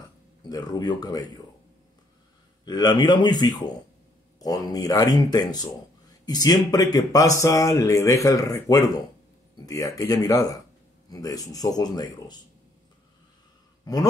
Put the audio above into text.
de rubio cabello. La mira muy fijo, con mirar intenso, y siempre que pasa le deja el recuerdo de aquella mirada de sus ojos negros.